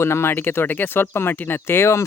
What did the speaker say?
ನಮ್ಮ ಅಡಿಕೆ ತೋಟಕ್ಕೆ ಸ್ವಲ್ಪ ಮಟ್ಟಿನ ತೇವಾಂಶ.